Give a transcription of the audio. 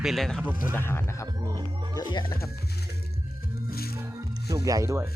เป็นเลยนะครับลูกมุกดาหารนะครับมีเยอะแยะนะครับ ลูกใหญ่ด้วย